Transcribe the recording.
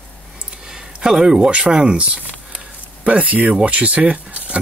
Hello watch fans, Birth Year Watches here, and